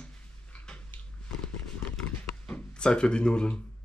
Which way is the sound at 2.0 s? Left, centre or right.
Left.